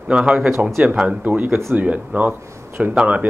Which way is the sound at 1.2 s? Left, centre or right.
Right.